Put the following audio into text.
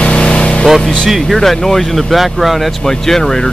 Well, if you hear that noise in the background, that's my generator.